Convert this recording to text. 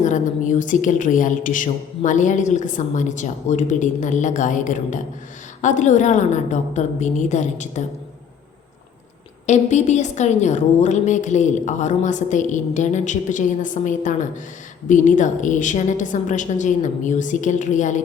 എന്ന musical reality show മലയാളികൾക്ക് സമ്മാനിച്ച ഒരുപിടി നല്ല ഗായകരുണ്ട്. അതിലൊരാളാണ് ഡോക്ടർ ബിനീത രഞ്ജിത്ത്. MBBS കഴിഞ്ഞ് റൂറൽ മേഖലയിൽ 6 മാസത്തെ ഇന്റേൺഷിപ്പ് ചെയ്യുന്ന സമയത്താണ് ബിനീത ഏഷ്യാനെറ്റ് സംപ്രേഷണം ചെയ്യുന്ന മ്യൂസിക്കൽ റിയാലിറ്റി.